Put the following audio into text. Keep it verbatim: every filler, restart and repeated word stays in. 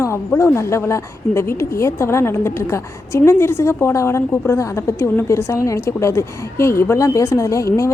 அவ்வளோ நல்லவளா, இந்த வீட்டுக்கு ஏற்றவளா நடந்துட்டு இருக்கா. சின்னஞ்சிறுசுக போடா வாடான்னு கூப்பிட்றது அதை பற்றி ஒன்றும் பெருசாலாம் நினைக்கக்கூடாது. ஏன் இவெல்லாம் பேசுனதுலையா இன்னை.